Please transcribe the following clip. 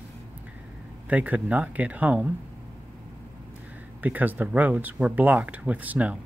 They could not get home because the roads were blocked with snow.